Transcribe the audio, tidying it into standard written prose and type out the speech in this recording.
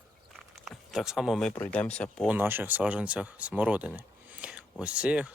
Так само ми пройдемося по наших саджанцях смородини. Ось цих.